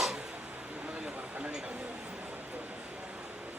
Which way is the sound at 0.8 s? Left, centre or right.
Right.